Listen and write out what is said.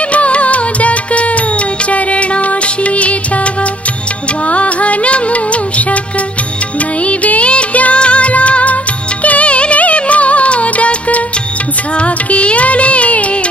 मोदक चरणाशी तव वाहन मूषक नैवेद्याला केले मोदक झाकियले.